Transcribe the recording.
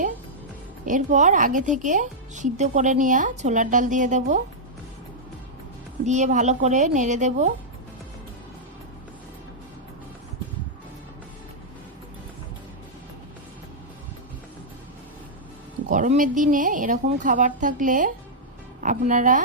এরপর আগে থেকে সিদ্ধ করে নেওয়া ছোলার ডাল দিয়ে দেব। দিয়ে ভালো করে নেড়ে দেব। গরমের দিনে এরকম খাবার থাকলে আপনারা